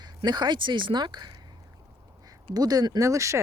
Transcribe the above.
Нехай цей знак буде не лише